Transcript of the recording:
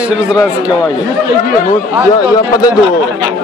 В израильский лагерь. Ну, я подойду.